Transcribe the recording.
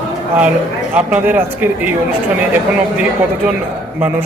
আর আপনাদের আজকের এই অনুষ্ঠানে এখন অবধি কতজন মানুষ?